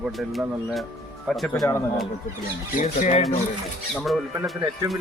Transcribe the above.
എല്ലാം നല്ല പച്ചപ്പിലാണെന്നല്ലേ? പച്ചപ്പിലാണ്. തീർച്ചയായിട്ടും നമ്മുടെ ഉൽപ്പന്നത്തിൽ ഏറ്റവും.